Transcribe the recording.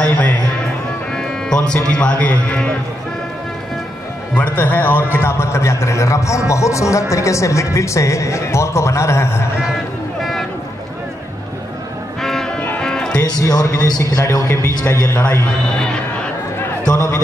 में कौन सी टीम आगे बढ़ते हैं और खिताब पर कब्जा करेंगे। रफाल बहुत सुंदर तरीके से मिडफील्ड से बॉल को बना रहे हैं। देसी और विदेशी खिलाड़ियों के बीच का ये लड़ाई, दोनों।